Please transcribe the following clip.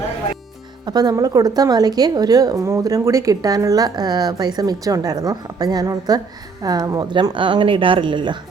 അപ്പോൾ നമ്മൾ കൊടുത്ത മാലയ്ക്ക് ഒരു മോതിരം കൂടി കിട്ടാനുള്ള പൈസ മിച്ചം ഉണ്ടായിരുന്നു. അപ്പം ഞാനോർത്ത് മോതിരം അങ്ങനെ ഇടാറില്ലല്ലോ.